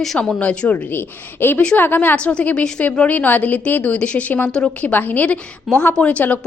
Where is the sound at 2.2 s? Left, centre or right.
Left.